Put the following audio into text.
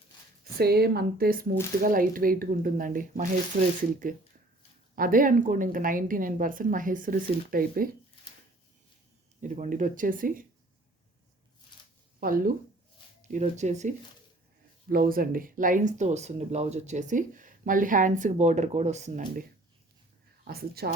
Same అంతే స్మూత్గా light వెయిట్గా ఉంటుందండి మహేశ్వరి సిల్క్. అదే అనుకోండి, ఇంకా 99% మహేశ్వరి సిల్క్ టైపే. ఇదిగోండి, ఇది వచ్చేసి పళ్ళు, ఇది వచ్చేసి బ్లౌజ్ అండి. లైన్స్తో వస్తుంది బ్లౌజ్ వచ్చేసి. మళ్ళీ హ్యాండ్స్కి బోర్డర్ కూడా వస్తుందండి. అసలు చాలా.